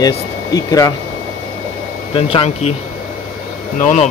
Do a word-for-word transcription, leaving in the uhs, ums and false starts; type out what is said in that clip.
Jest ikra tęczanki neonowej.